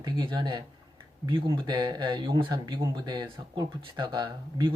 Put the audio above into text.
되기 전에 미군 부대, 용산 미군 부대에서 골프 치다가.